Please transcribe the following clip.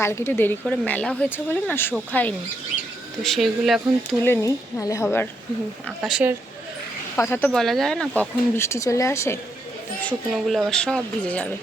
কালকে একটু দেরি করে মেলা হয়েছে বলে না শোকায়নি, তো সেগুলো এখন তুলে নিই, নাহলে আবার আকাশের কথা তো বলা যায় না কখন বৃষ্টি চলে আসে, তো শুকনোগুলো আবার সব ভিজে যাবে।